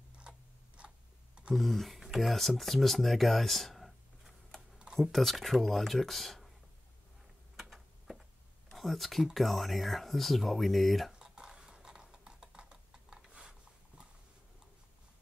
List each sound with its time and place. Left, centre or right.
0.2 s a sound: right
1.5 s speech: centre
4.6 s computer keyboard: right
4.9 s speech: centre
8.7 s speech: centre
11.1 s computer keyboard: centre